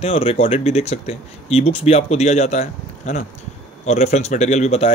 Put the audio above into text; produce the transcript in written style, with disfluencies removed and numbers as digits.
हैं और रिकॉर्डेड भी देख सकते हैं। ई बुक्स भी आपको दिया जाता है, है ना, और रेफरेंस मटेरियल भी बताया।